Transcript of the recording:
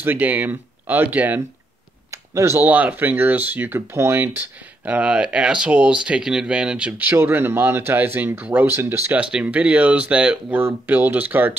The game, again. There's a lot of fingers you could point. Assholes taking advantage of children and monetizing gross and disgusting videos that were billed as cartoons.